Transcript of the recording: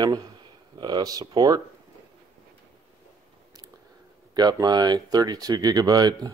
Support. Got my 32 gigabyte